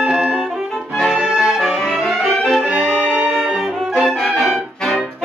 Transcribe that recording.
(no speech)